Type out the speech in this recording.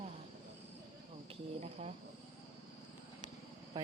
โอเคนะคะ